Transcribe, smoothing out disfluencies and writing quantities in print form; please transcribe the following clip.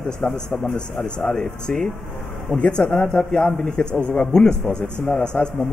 Des Landesverbandes ADFC. Und jetzt seit anderthalb Jahren bin ich jetzt auch sogar Bundesvorsitzender. Das heißt, man